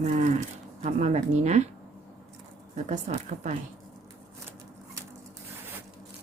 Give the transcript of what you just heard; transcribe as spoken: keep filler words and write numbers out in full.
มาพับมาแบบนี้นะ แล้วก็สอดเข้าไป